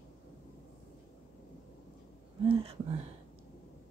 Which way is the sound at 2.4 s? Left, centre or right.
Right.